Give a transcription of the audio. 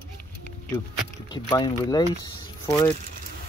You keep buying relays for it.